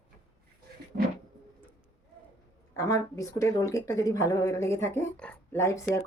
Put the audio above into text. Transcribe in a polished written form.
আমার বিস্কুটের রোল কেকটা যদি ভালো লেগে থাকে, লাইক, শেয়ার।